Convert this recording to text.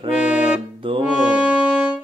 Ре, до.